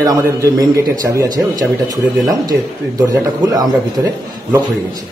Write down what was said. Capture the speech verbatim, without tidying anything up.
আমাদের যে মেন গেটের চাবি আছে, ওই চাবিটা ছুড়ে দিলাম যে দরজাটা খুল, আমরা ভিতরে লক হয়ে গেছি।